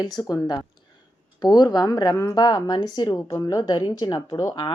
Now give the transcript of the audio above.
తెలుసుకుందాం. పూర్వం రంభ మనిషి రూపంలో ధరించినప్పుడు.